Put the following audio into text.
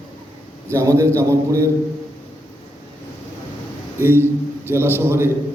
যে আমাদের জামালপুরের এই জেলা শহরে।